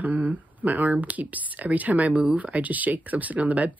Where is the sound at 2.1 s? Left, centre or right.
Centre.